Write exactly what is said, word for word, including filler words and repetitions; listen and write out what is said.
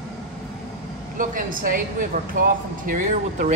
Look inside, we have our cloth interior with the